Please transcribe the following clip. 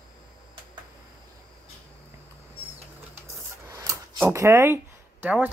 Okay, that was